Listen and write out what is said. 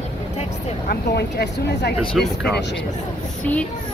Text him. I'm going to, as soon as this finishes. C.